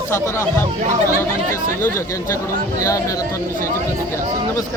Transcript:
Satara half मॅरेथॉनचे संयोजक यांच्याकडून या मॅरेथॉनविषयीची प्रतिक्रिया. सर, नमस्कार.